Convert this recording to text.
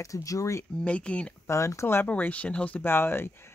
To jewelry making fun collaboration hosted by